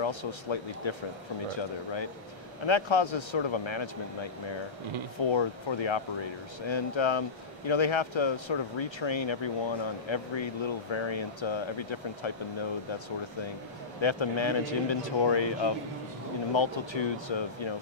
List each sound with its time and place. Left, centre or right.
0.0 s speech: left
2.6 s speech: left
14.0 s speech: left